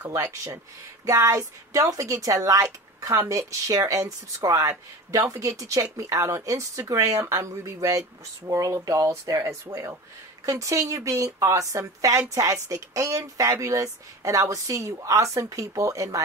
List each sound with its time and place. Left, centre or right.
0.3 s speech: right